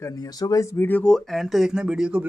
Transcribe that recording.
करनी है। So guys, video को एंड तक देखना, वीडियो को।